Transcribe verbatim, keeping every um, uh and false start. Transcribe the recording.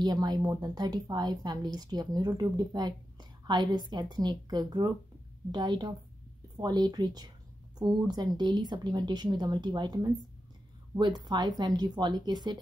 B M I more than thirty-five, family history of neural tube defect, high risk ethnic group, diet of folate rich foods, and daily supplementation with the multivitamins with five milligrams folic acid.